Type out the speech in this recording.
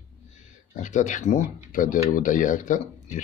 هكذا تحكموه في هذه الوضعية هكذا.